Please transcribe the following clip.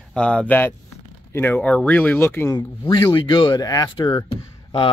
that, you know, are really looking really good after